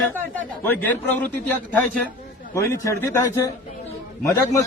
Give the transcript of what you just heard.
કોઈ ગેરપ્રવૃત્તિ ત્યાં થાય છે, કોઈની છેડતી થાય છે, મજાક.